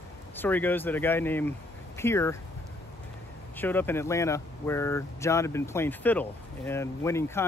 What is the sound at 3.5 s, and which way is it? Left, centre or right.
Speech, centre.